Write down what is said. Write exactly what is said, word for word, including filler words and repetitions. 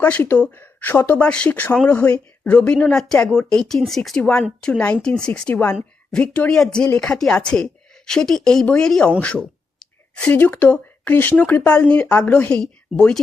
প্রকাশিত শতবার্ষিক সংগ্রহে Rabindranath Tagore eighteen sixty one to nineteen sixty one ভিক্টোরিয়ার যে লেখাটি আছে, সেটি এই বইয়েরই অংশ। শ্রীযুক্ত কৃষ্ণ কৃপালনীর আগ্রহেই বইটি।